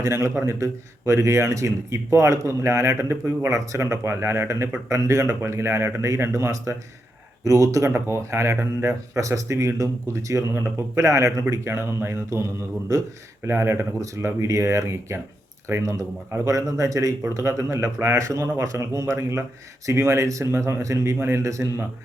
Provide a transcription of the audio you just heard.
വചനങ്ങൾ പറഞ്ഞിട്ട് വരികയാണ് ചെയ്യുന്നത്. ഇപ്പോൾ ആളിപ്പോൾ ലാലേട്ടന്റെ ഇപ്പോൾ ഈ വളർച്ച കണ്ടപ്പോൾ, ലാലേട്ടന്റെ ഇപ്പോൾ ട്രെൻഡ് കണ്ടപ്പോൾ, അല്ലെങ്കിൽ ലാലേട്ടന്റെ ഈ 2 മാസത്തെ ഗ്രോത്ത് കണ്ടപ്പോൾ, ലാലേട്ടന്റെ പ്രശസ്തി വീണ്ടും കുതിച്ചുയർന്ന് കണ്ടപ്പോൾ ഇപ്പോൾ ലാലേട്ടനെ പിടിക്കുകയാണ് നന്നായി എന്ന് തോന്നുന്നത് കൊണ്ട് ലാലേട്ടനെ കുറിച്ചുള്ള വീഡിയോ ഇറങ്ങിയിരിക്കുകയാണ് ക്രൈം നന്ദകുമാർ. ആൾ പറയുന്നത് എന്താ വെച്ചാൽ ഇപ്പോഴത്തെ കാലത്തൊന്നുമല്ല, ഫ്ലാഷ് എന്ന് പറഞ്ഞാൽ വർഷങ്ങൾക്ക് മുമ്പ് ഇറങ്ങിയുള്ള സിബി മലയിൽ സിനിമ, സിബി മലയിലിന്റെ സിനിമ.